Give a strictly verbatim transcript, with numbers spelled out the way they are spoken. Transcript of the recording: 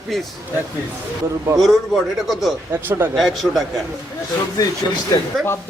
Piece এক piece গরুর বট, এটা কত? একশো টাকা। একশো টাকা। সবজি তিরিশ টাকা।